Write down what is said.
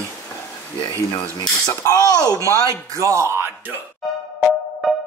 Yeah, he knows me. What's up? Oh my God!